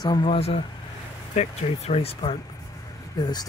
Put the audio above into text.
Sun visor, factory 3-spoke leather.